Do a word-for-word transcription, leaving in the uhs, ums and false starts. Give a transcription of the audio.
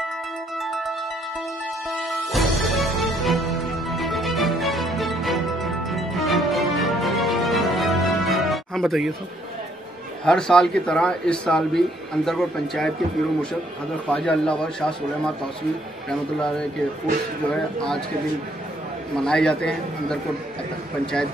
हाँ बताइए सर। हर साल की तरह इस साल भी अंदरकोट पंचायत के पीरो मुर्शिद हज़रत ख्वाजा अल्लाह शाह सुलेमान तौसवी रहमतुल्लाह अलैह के उर्स जो है आज के दिन मनाए जाते हैं अंदरकोट पंचायत।